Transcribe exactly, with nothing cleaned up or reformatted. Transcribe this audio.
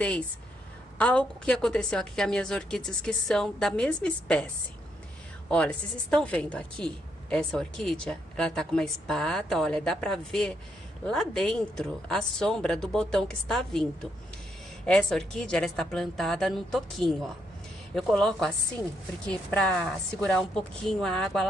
Algo que aconteceu aqui com as minhas orquídeas que são da mesma espécie. Olha, vocês estão vendo aqui essa orquídea? Ela tá com uma espata, olha, dá pra ver lá dentro a sombra do botão que está vindo. Essa orquídea, ela está plantada num toquinho, ó. Eu coloco assim porque pra segurar um pouquinho a água.